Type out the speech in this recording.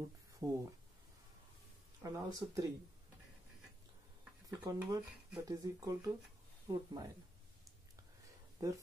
Root 4 and also 3. If you convert, that is equal to root 9. Therefore,